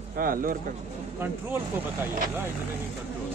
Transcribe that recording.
हाँ, lower control को बताइएगा, इंजीनियरिंग कंट्रोल।